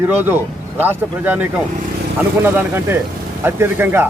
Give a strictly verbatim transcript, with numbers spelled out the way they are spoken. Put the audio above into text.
ఈరోజు రాష్ట్ర ప్రజానీకం అనుకున్న దానికంటే అత్యధికంగా.